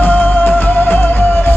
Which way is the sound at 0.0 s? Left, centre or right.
Left.